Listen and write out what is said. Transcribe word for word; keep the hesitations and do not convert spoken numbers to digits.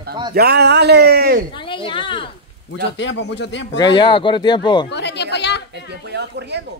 Ya, dale. Dale ya. Mucho tiempo, mucho tiempo. Ok, ya, corre tiempo. Corre tiempo ya. El tiempo ya va corriendo.